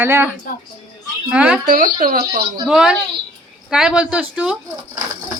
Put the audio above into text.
आल्या हा? बोल, काय बोलतोस तू?